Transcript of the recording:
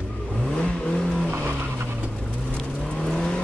(no speech)